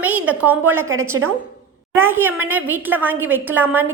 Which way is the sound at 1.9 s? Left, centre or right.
Centre.